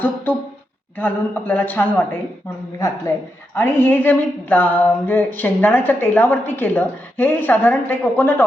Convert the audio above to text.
साजूक तूप घालून आपल्याला छान वाटेल म्हणून मी घातलं आहे. आणि हे जे मी म्हणजे शेंगदाण्याच्या तेलावरती केलं, हे साधारण ते कोकोनट.